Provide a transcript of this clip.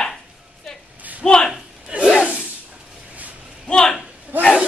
1. 1.